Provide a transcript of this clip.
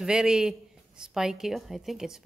Very spiky. Oh, I think it's